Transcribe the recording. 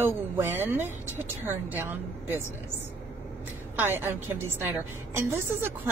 When to turn down business. Hi, I'm Kim D. Snyder, and this is a